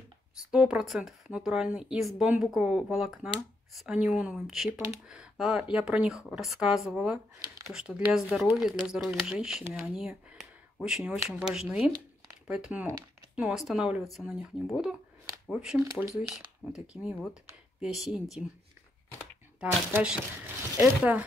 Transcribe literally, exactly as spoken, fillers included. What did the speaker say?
Сто процентов натуральный, из бамбукового волокна с анионовым чипом. Да, я про них рассказывала, то что для здоровья, для здоровья женщины они очень-очень важны. Поэтому, ну, останавливаться на них не буду. В общем, пользуюсь вот такими вот Биоси Интим. Так, дальше. Это